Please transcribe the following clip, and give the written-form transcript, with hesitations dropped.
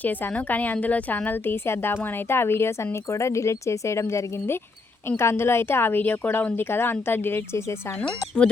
చేశాను. కానీ అందులో ఛానల్ తీసేద్దాము అని అయితే ఆ వీడియోస్ అన్నీ కూడా డిలీట్ చేసేయడం జరిగింది. ఇంకా అందులో అయితే ఆ వీడియో కూడా ఉంది కదా, అంతా డిలీట్ చేసేసాను.